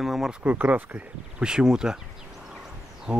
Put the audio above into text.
Морской краской почему-то.